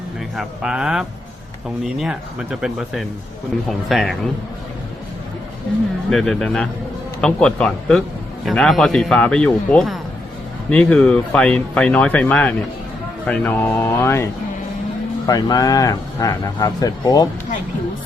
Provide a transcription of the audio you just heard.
นะครับปั๊บตรงนี้เนี่ยมันจะเป็นเปอร์เซ็นต์คุณของแสง เดี๋ยวเดี๋ยวนะ ต้องกดก่อนตึ๊กเห็นไหมพอสีฟ้าไปอยู่ปุ๊บ ค่ะ นี่คือไฟไฟน้อยไฟมากเนี่ย ไฟน้อย ไฟมากนะครับ เสร็จปุ๊บ ถ่ายผิว